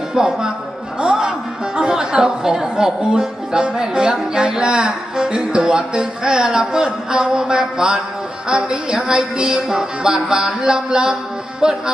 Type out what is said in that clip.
ป้อมัก โอ้ เอาห่อเต๋า ต้องขอขอบคุณกับแม่เลี้ยงยายล่า ตึงตั๋วตึงข้าละเปิ้นเอามาปัน อันนี้ไอติมหวานหวานลำลำ เปิ้นเอ